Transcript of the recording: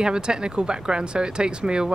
I have a technical background, so it takes me a